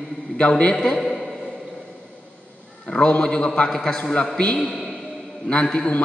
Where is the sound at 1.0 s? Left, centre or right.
Centre.